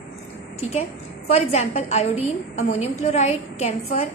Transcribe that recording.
ठीक है, for example iodine, ammonium chloride, camphor.